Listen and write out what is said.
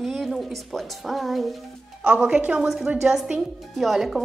No Spotify. Ó, coloquei aqui uma música do Justin e olha como